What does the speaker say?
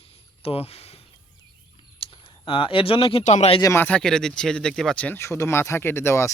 তো এর জন্য কিন্তু আমরা এই যে মাথা কেটে দিচ্ছি, এই যে দেখতে পাচ্ছেন শুধু মাথা কেটে দেওয়া আছে।